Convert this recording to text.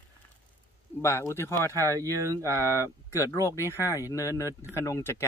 បាទឧទាហរណ៍ថាយើងកើតរោគនេះហើយនៅក្នុងច